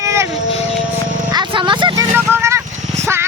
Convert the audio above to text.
ಆ ಸಮೋಸ ತಿನ್ಲಕ್ ಹೋಗೋಣ.